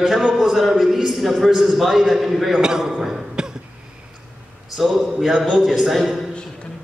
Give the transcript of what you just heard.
Chemicals that are released in a person's body that can be very harmful for him. So we have both here.